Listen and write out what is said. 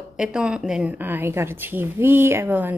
Itong, then I got a TV. I will